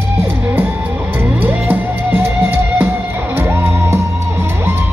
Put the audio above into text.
(no speech)